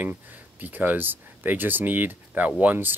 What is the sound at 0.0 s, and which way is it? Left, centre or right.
Speech, right.